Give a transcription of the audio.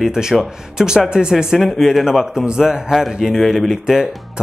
Taşıyor. Turkcell T serisinin üyelerine baktığımızda her yeni üyeyle birlikte